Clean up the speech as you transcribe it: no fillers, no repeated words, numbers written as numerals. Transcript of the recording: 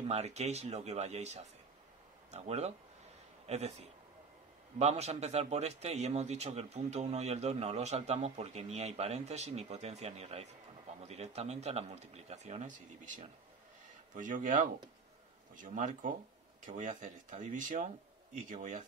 Marquéis lo que vayáis a hacer, ¿de acuerdo? Es decir, vamos a empezar por este y hemos dicho que el punto 1 y el 2 no lo saltamos porque ni hay paréntesis, ni potencia, ni raíces. Pues nos vamos directamente a las multiplicaciones y divisiones. Pues yo ¿qué hago? Pues yo marco que voy a hacer esta división y que voy a